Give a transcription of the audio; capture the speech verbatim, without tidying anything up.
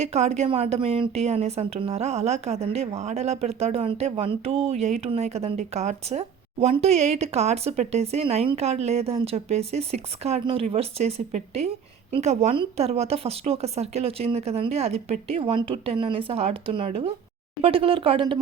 Card game ఆడడం ఏంటి అనేసి అంటున్నారా? అలా కాదండి, వాడెలా పెడతాడు అంటే one to eight ఉన్నాయి కదండి cards, one to eight cards పెట్టేసి నైన్ కార్డ్ లేదని చెప్పేసి సిక్స్ కార్డ్ను రివర్స్ చేసి పెట్టి, ఇంకా వన్ తర్వాత ఫస్ట్ ఒక సర్కిల్ వచ్చింది కదండి, అది పెట్టి one to ten అనేసి ఆడుతున్నాడు. ఈ పర్టికులర్ కార్డ్ అంటే.